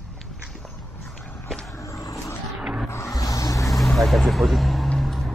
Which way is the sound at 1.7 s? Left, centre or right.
Left.